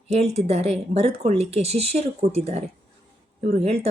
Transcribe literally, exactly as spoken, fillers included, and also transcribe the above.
ಹೇಳ್ತಿದ್ದಾರೆ, ಬರೆದುಕೊಳ್ಳಿಕ್ಕೆ ಶಿಷ್ಯರು ಕೂತಿದ್ದಾರೆ. ಇವರು ಹೇಳ್ತಾ.